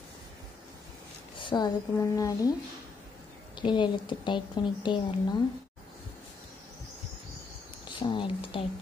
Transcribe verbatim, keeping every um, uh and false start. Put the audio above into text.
So அதுக்கு முன்னாடி கீழே இழுத்து டைட் பண்ணிக்கிட்டே வரலாம். ஸோ இழுத்து டைட்.